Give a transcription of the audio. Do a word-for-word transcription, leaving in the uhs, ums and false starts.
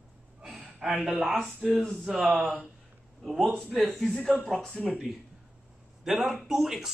And the last is uh, workplace physical proximity. There are two.